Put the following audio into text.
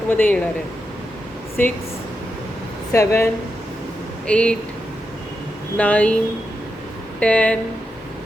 मध्ये येणार आहे. 6, 7, 8, 9, 10.